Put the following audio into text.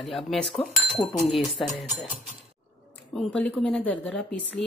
अब मैं इसको कूटूंगी इस तरह से। मूंगफली को मैंने दरदरा पीस लिया।